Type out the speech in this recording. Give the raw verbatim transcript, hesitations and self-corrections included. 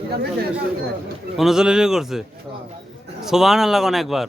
উনচল্লিশে করছে। সোবাহান আল্লাহ কোন একবার।